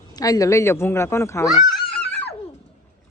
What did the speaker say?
આઈ લો, લઈ લો ભૂંગળા, કોને ખાવાના?